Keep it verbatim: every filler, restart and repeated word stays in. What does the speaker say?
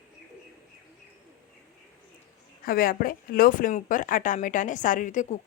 હવે આપણે લો ફ્લેમ ઉપર આ ટામેટાને સારી રીતે કૂક.